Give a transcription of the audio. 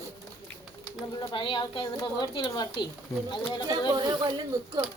നമ്മളെ പഴയ ആൾക്കാർ ഇതിപ്പോൾ മേടിച്ചില്ല വട്ടി, അതുപോലെ. കൊല്ലം നിൽക്കും.